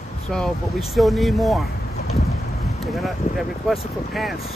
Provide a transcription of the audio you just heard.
So, but we still need more. They're requesting for pants.